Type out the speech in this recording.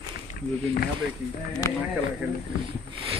যদি না দেখি না খেলা খেলে।